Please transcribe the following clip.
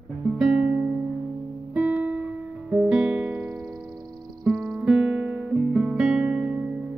(no speech)